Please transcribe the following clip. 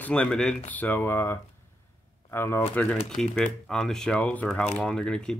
It's limited, so I don't know if they're going to keep it on the shelves or how long they're going to keep